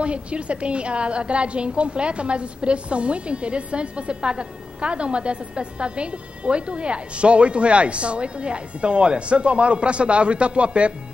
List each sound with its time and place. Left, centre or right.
0.0 s a woman's voice: right